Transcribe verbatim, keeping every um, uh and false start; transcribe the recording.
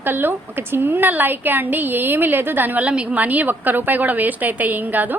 ఒక్కళ్ళు ఒక చిన్న లైకే అండి, ఏమీ లేదు. దానివల్ల మీకు మనీ ఒక్క రూపాయి కూడా వేస్ట్ అయితే ఏం కాదు.